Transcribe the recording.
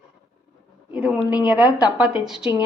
இது உங்களுக்கு நீங்கள் ஏதாவது தப்பாக தைச்சிட்டிங்க.